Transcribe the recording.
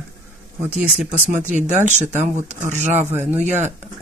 Вот если посмотреть дальше, там вот ржавое. Но я